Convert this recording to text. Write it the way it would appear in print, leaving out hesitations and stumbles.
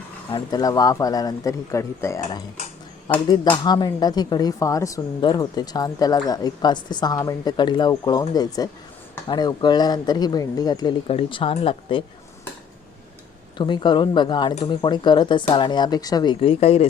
आणि त्याला वाफ आल्यानंतर ही कढी तयार आहे. अगदी 10 मिनटात ही कढी फार सुंदर होते. छान त्याला एक 5 ते 6 मिनटं कढीला उकळवून द्यायचं आहे आणि उकळल्यानंतर ही भेंडी घातलेली कढी छान लागते. तुम्ही करून बघा आणि तुम्ही कोणी करत असाल आणि यापेक्षा वेगळी काही.